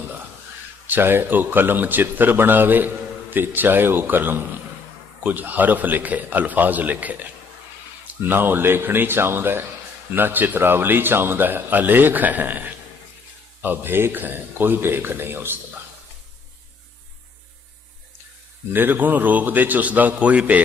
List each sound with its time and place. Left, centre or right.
0.8 s a man's voice: right
18.7 s a man's voice: right